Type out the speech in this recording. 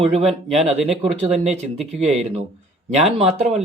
മുഴുവൻ ഞാൻ അതിനെക്കുറിച്ച് തന്നെ ചിന്തിക്കുകയായിരുന്നു. ഞാൻ മാത്രമല്ല.